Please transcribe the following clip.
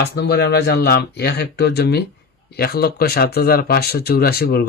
5 নম্বরে আমরা জানলাম 1 হেক্টর জমি 1,07,584 বর্গ।